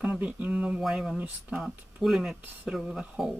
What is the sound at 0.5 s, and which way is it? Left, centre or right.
Speech, centre.